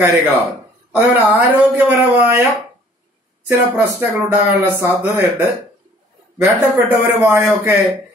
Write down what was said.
കാര്യങ്ങളാണ്. അതുപോലെ ആരോഗ്യപരമായ ചില പ്രശ്നങ്ങൾ ഉണ്ടാകാനുള്ള സാധ്യതയുണ്ട്. വേണ്ടപ്പെട്ടവരുമായൊക്കെ